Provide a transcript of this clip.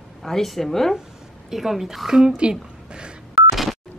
아리쌤은 이겁니다. 금빛.